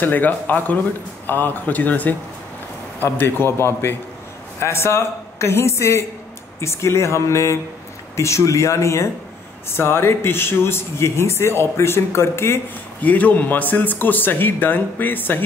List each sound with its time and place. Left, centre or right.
0.0 s speech: left
13.0 s speech: left